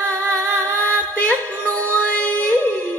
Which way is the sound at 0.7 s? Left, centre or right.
Left.